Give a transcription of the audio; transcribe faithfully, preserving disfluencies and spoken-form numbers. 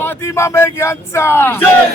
फातिमा बेग यांचा.